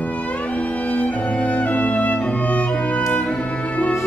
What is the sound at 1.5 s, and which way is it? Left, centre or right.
Music, left.